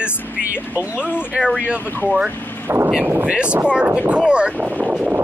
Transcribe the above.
Is the blue area of the court. In this part of the court,